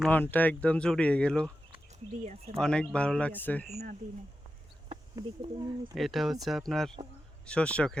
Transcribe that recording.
মনটা একদম জুড়িয়ে গেল, অনেক ভালো লাগছে। এটা হচ্ছে আপনার শস্য।